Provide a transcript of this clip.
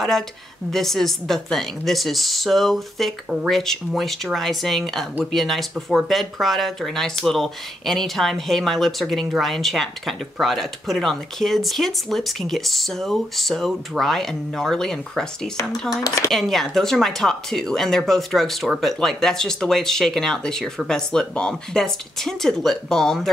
Product, this is the thing. This is so thick, rich, moisturizing, would be a nice before bed product or a nice little anytime, hey, my lips are getting dry and chapped kind of product. Put it on the kids. Kids' lips can get so, so dry and gnarly and crusty sometimes. And yeah, those are my top two, and they're both drugstore, but like that's just the way it's shaken out this year for best lip balm. Best tinted lip balm.